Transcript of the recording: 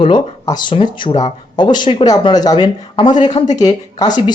হলো আশ্রমের চূড়া। অবশ্যই করে আপনারা যাবেন। আমাদের এখান থেকে কাশী।